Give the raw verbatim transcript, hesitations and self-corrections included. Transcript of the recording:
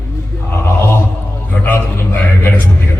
ആ കേട്ടാ തോന്നും ഭയങ്കര ചോദ്യം.